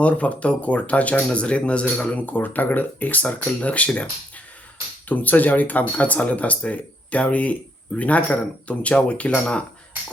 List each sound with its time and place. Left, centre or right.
0.0 s speech: left
5.0 s speech: left